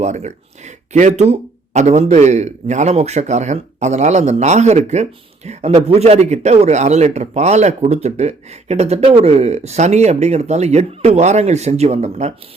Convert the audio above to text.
வாருங்கள். கேது அது ஞானமோட்சக்காரகன். அதனால் அந்த நாகருக்கு அந்த பூஜாரி கிட்ட ஒரு 1/2 லிட்டர் பாலை கொடுத்துட்டு கிட்டத்தட்ட ஒரு சனி அப்படிங்கிறதால 8 வாரங்கள் செஞ்சு வந்தோம்னா